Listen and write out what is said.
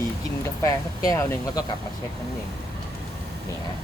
กินกาแฟสักแก้วหนึ่งแล้วก็กลับมาเช็คนั่นเอง เนี่ยฮะ